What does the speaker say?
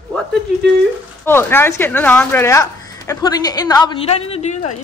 What did you do? Oh, now he's getting the naan bread out and putting it in the oven. You don't need to do that.